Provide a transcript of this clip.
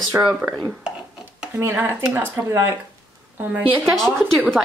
Strawberry. I mean, I think that's probably like almost Yeah, I guess you could do it with